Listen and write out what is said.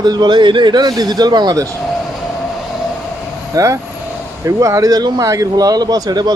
বলে এটা না ডিজিটাল বাংলাদেশ। হ্যাঁ, এগুলো হাড়ি যেরকম আগের খোলা হলে বস এটা।